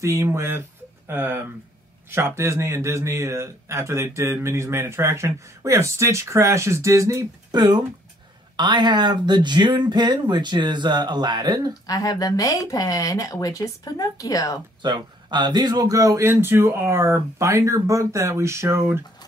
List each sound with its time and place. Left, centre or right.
0.0 s speech: right
7.5 s speech: right
8.5 s speech: right
11.9 s speech: left
14.8 s speech: right
15.9 s speech: right